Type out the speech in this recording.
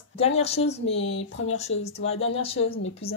Dernière chose, mais première chose, tu vois, dernière chose, mais plus.